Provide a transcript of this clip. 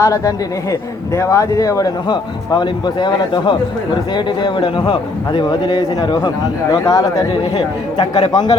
తండ్రిని దేవాది దేవుడను పవలింపు సేవలతో మురిసేటి దేవుడను అది వదిలేసినారు. లోకాల తండ్రిని చక్కరి పొంగల్.